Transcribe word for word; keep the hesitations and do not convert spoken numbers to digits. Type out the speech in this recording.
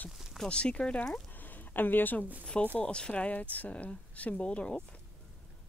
Klassieker daar. En weer zo'n vogel als vrijheidssymbool erop.